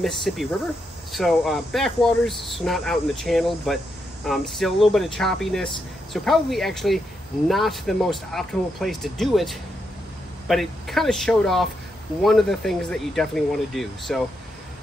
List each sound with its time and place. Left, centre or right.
0.0 s speech: centre